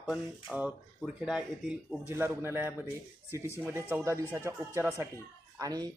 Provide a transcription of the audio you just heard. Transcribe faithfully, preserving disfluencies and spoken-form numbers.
आपण अ, कुरखेडा येथील उपजिल्हा रुग्णालयामध्ये सी टी सीमध्ये चौदा दिवसाच्या उपचारासाठी आणि.